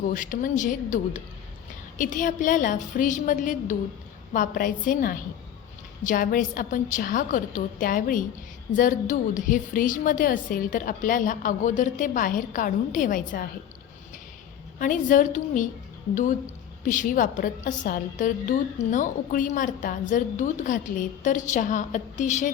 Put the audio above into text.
गोष्ट म्हणजे दूध. इथे आपल्याला फ्रीजमधले दूध वापरायचे नाही. ज्यावेळेस आपण चहा करतो त्यावेळी जर दूध हे फ्रीजमध्ये असेल तर आपल्याला अगोदर ते बाहेर काढून ठेवायचं आहे. आणि जर तुम्ही दूध पिशवी वापरत असाल तर दूध न उकळी मारता जर दूध घातले तर चहा अतिशय.